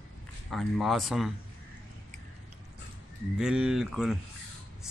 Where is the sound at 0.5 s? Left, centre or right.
Centre.